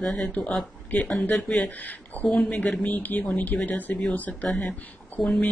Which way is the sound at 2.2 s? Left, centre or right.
Left.